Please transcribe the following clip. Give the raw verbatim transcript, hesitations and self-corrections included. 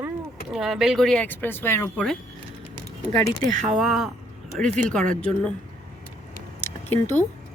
বেলঘরিয়া এক্সপ্রেসওয়ের ওপরে গাড়িতে হাওয়া রিফিল করার জন্য, কিন্তু।